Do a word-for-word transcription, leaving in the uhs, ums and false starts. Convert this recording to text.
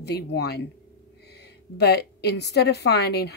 the one. But instead of finding